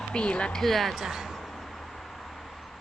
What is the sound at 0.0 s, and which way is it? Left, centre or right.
Speech, left.